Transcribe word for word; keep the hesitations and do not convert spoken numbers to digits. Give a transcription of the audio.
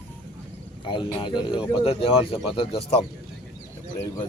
కాలినా ఒక పద్ధతి తేవాల్సిన పద్ధతి తెస్తాం. ఎప్పుడు ఏ.